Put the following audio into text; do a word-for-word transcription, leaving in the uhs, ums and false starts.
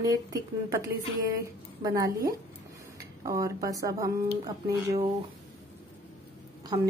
एक थिक पतली सी ये बना ली है और बस अब हम अपने जो हमने।